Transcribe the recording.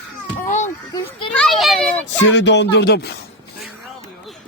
Hayır. Seni dondurdum.